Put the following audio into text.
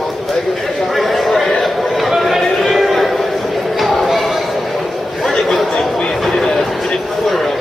Pretty good thing we did quarter.